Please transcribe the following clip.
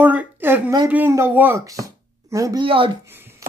It may be in the works. Maybe I've